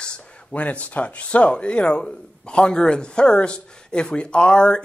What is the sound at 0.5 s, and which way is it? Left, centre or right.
Speech, left.